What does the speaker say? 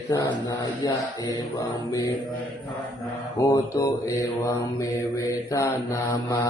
vedanāya, evaṃ me vedanā hotu, evaṃ me vedanā mā